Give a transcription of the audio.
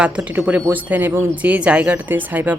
পাথরটির উপরে বসতেন এবং যে জায়গাটাতে সাইবাবা।